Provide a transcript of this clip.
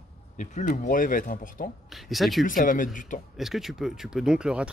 Et plus le bourrelet va être important, Et ça, plus ça va mettre du temps. Est-ce que tu peux donc le rattraper?